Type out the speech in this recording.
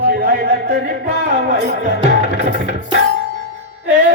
शिरायला तरी पावायचा. ए.